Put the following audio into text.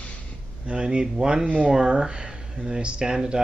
Now I need one more, and then I stand it up.